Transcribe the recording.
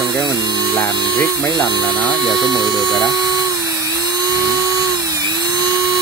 Xong cái mình làm riết mấy lần là nó giờ số 10 được rồi đó.